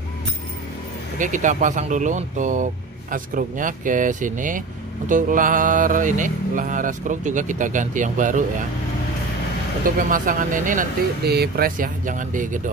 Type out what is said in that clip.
Oke, kita pasang dulu untuk askruknya ke sini. Untuk lahar ini, lahar askruk juga kita ganti yang baru ya. Untuk pemasangan ini nanti di press ya, jangan digedor.